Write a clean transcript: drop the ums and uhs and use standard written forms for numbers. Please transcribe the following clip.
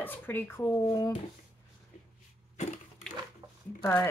That's pretty cool. But